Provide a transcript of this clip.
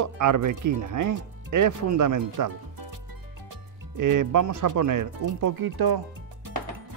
Arbequina, ¿eh? Es fundamental. Vamos a poner un poquito.